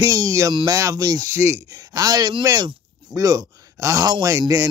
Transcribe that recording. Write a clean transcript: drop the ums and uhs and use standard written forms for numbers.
In your mouth and shit. I man, look, a hoe ain't done.